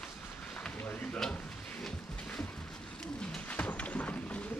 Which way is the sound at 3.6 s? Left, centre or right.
Left.